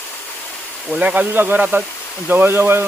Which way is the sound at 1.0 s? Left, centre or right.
Centre.